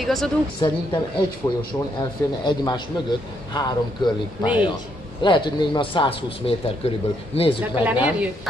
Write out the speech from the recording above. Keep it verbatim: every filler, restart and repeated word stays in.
Igazodunk. Szerintem egy folyosón elférne egymás mögött három curling pálya. Négy. Lehet, hogy négy, mert százhúsz méter körülbelül. Nézzük meg, nem? Lemérjük?